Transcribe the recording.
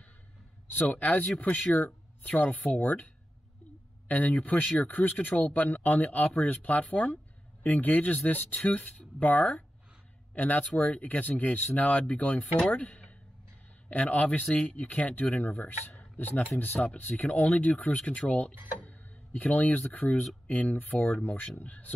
So as you push your throttle forward, and then you push your cruise control button on the operator's platform, it engages this toothed bar, and that's where it gets engaged. So now I'd be going forward, and obviously you can't do it in reverse. There's nothing to stop it. So you can only do cruise control. You can only use the cruise in forward motion. So